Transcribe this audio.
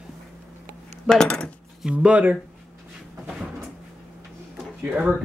Butter. Butter. If you ever